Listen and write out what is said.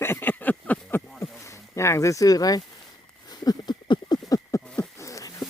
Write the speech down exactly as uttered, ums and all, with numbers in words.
ย่างซื่อๆเลย.